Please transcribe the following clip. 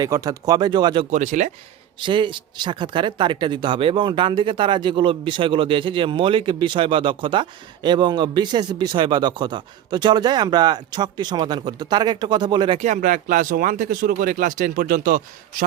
অর্থাৎ কবে যোগাযোগ করেছিলে সেই সাক্ষাৎকারের তারিখটা দিতে হবে। এবং ডান দিকে তারা যেগুলো বিষয়গুলো দিয়েছে যে মৌলিক বিষয় বা দক্ষতা এবং বিশেষ বিষয় বা দক্ষতা। তো চলো যাই আমরা ছকটি সমাধান করি। তো তার আগে একটা কথা বলে রাখি, আমরা ক্লাস 1 থেকে শুরু করে ক্লাস 10 পর্যন্ত।